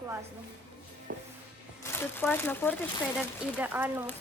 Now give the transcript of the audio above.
Класно. Тут кожна курточка йде в ідеальному.